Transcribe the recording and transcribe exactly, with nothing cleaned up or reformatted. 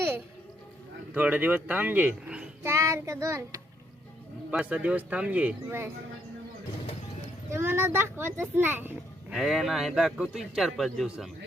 थोडे दिवस थांब गे. चार का दोन? पाच सहा दिवस थांब गे. बस, ते मला दाखवतच नाही. हे नाही, दाखवतो चार पाच दिवसानं.